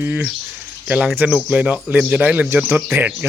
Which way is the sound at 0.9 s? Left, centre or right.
Centre.